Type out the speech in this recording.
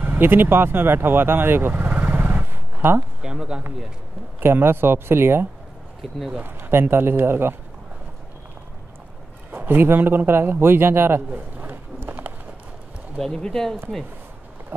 इतनी पास में बैठा हुआ था मैं, देखो। हाँ, कैमरा कहाँ से लिया है? कैमरा शॉप से लिया है। कितने का? 45,000 का। इसकी पेमेंट कौन कराएगा? वही जहाँ जा रहा है। बेनिफिट है उसमें।